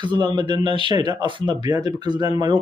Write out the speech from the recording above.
Kızıl elma denilen şey de aslında bir yerde bir kızıl elma yok.